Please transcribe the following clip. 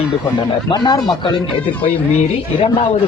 கொண்டனர். மன்னார் மக்களின் எதிர்ப்பை மீறி இரண்டாவது